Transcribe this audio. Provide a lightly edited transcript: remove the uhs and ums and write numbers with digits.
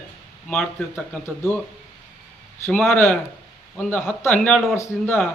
ಮಾಡ್ತಿರ್ತಕ್ಕಂಥದ್ದು. ಸುಮಾರು ಒಂದು 10-12 ವರ್ಷದಿಂದ.